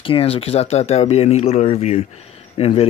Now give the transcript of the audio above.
Cans because I thought that would be a neat little review and video.